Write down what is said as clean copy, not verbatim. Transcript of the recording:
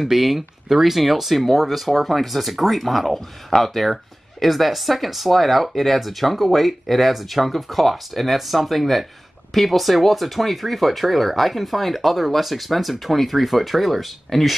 Being the reason you don't see more of this floor plan, because it's a great model out there, is that second slide out, it adds a chunk of weight, it adds a chunk of cost, and that's something that people say, well, it's a 23-foot trailer. I can find other less expensive 23-foot trailers, and you